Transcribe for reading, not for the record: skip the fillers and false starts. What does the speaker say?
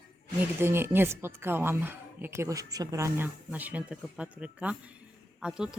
Nigdy nie spotkałam jakiegoś przebrania na świętego Patryka. A tutaj